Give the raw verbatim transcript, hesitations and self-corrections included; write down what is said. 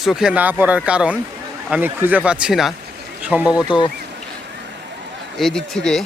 চোখে না পড়ার কারণ আমি খুঁজে পাচ্ছি না, সম্ভবত এই দিক থেকে।